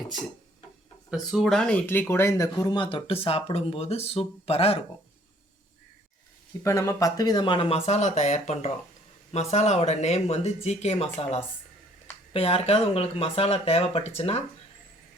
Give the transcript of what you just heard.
இப்போ சூடான இட்லி கூட இந்த குருமா தொட்டு சாப்பிடும்போது சூப்பராக இருக்கும். இப்போ நம்ம 10 விதமான மசாலா தயார் பண்ணுறோம். மசாலாவோட நேம் வந்து ஜிகே மசாலாஸ். இப்போ யாருக்காவது உங்களுக்கு மசாலா தேவைப்பட்டுச்சுன்னா.